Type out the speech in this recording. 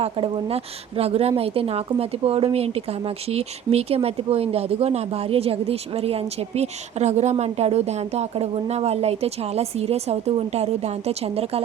అక్కడ ఉన్న రఘురామ్ అయితే నాకు మతిపోవడం ఏంటి కామాక్షి, మీకే మతిపోయింది, అదిగో నా భార్య జగదీశ్వరి అని చెప్పి రఘురామ్ అంటాడు. దాంతో అక్కడ ఉన్న వాళ్ళు అయితే చాలా సీరియస్ అవుతూ ఉంటారు. దాంతో చంద్రకళ.